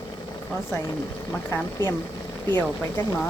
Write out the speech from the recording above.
ขอใส่มะขามเปียมเปรี้ยวไปจักหน่อย